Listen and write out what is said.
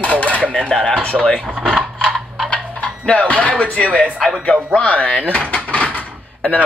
People recommend that, actually. No, what I would do is I would go run, and then I